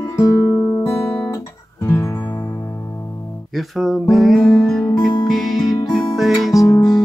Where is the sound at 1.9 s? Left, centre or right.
Left.